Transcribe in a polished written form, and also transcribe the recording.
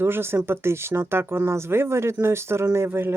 Дуже симпатична. Отак вона з виворітної сторони виглядає.